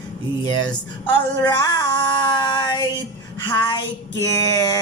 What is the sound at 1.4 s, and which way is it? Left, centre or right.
A woman's voice, centre.